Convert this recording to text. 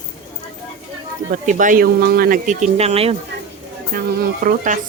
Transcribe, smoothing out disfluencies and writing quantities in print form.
Iba't iba yung mga nagtitinda ngayon ng prutas.